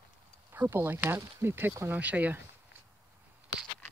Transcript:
Purple like that. Let me pick one, I'll show you.